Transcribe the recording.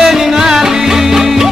Είναι άλλη.